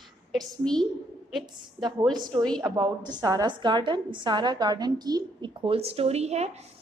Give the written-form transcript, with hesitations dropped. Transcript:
It's the whole story about the Sarah's garden. Sarah garden की एक whole story है।